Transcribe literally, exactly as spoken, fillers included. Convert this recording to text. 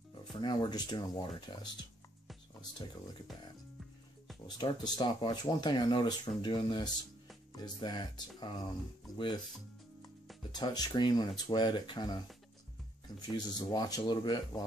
But for now, we're just doing a water test. So let's take a look at that. So we'll start the stopwatch. One thing I noticed from doing this is that um, with the touch screen, when it's wet, it kind of confuses the watch a little bit. While